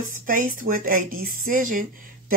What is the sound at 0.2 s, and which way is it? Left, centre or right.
Speech, right.